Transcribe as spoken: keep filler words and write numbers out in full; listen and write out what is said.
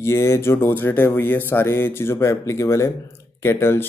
ये जो dose rate है वो ये सारे चीज़ों पे एप्लीकेबल है, कैटल।